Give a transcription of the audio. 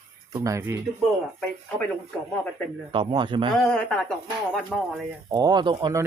ตรงไหนพี่ ยูทูบเบอร์อะไปเขาไปลงกรอกหม้อกันเต็มเลย ตอกหม้อใช่ไหม เออตลาดกรอกหม้อบ้านหม้ออะไรอ่ะ อ๋อตรงอ๋อ